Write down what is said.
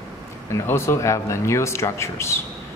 And also have the new structures.